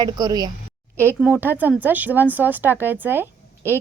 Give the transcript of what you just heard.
Add करूया. एक मोठा चमचा शेजवान सॉस टाकायचा आहे. एक.